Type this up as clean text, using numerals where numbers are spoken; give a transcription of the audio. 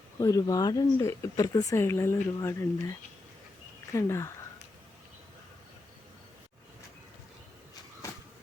ഒരുപാടുണ്ട്, ഇപ്പുറത്തെ സൈഡിലെല്ലാം ഒരുപാടുണ്ട്. കണ്ടാ?